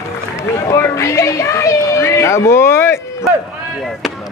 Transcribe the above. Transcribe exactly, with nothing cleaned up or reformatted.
That boy.